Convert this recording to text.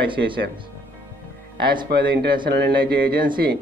As per the International Energy Agency,